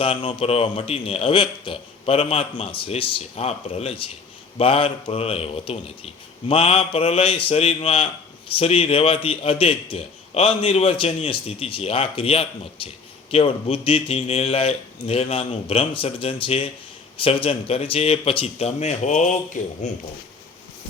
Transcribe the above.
સંસારનો પ્રવાહ મટીને અવ્યક્ત પરમાત્મા શ્રેષ્ઠ છે. આ પ્રલય છે. બહાર પ્રલય હોતો નથી. મહાપ્રલય શરીરમાં શરીર રહેવાથી અદ્વૈત અનિર્વચનીય સ્થિતિ છે. આ ક્રિયાત્મક છે. કેવળ બુદ્ધિથી લેનાનું ભ્રમ સર્જન કરે છે. એ પછી તમે હો કે હું હોઉં.